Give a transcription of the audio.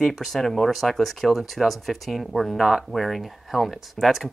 68% of motorcyclists killed in 2015 were not wearing helmets. That's